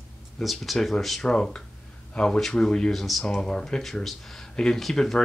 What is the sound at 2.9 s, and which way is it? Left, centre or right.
Speech, centre.